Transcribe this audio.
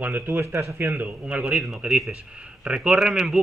Cuando tú estás haciendo un algoritmo que dices, recórreme en bucle.